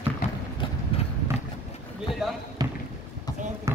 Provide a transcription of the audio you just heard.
Gilid ah.